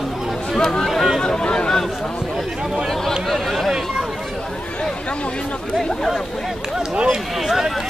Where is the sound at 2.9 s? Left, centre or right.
Centre.